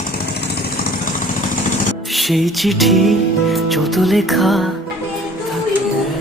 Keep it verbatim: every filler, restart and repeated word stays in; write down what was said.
সেই চিঠি যত লেখা।